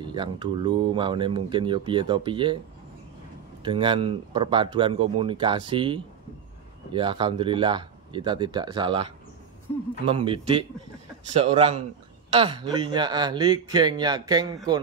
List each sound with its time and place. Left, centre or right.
0.0 s speech: centre
3.6 s speech: centre
9.7 s a man's voice: centre
10.0 s speech: centre